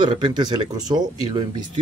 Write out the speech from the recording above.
De repente se le cruzó y lo embistió.